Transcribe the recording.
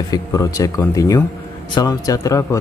Project Continue. Salam sejahtera buat